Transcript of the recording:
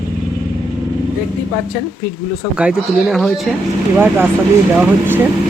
দেখতেই পাচ্ছেন ফিটগুলো সব গাড়িতে তুলে নেওয়া হয়েছে। এবার রাস্তা দিয়ে যাওয়া হচ্ছে।